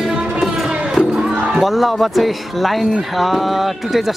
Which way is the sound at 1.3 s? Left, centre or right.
Centre.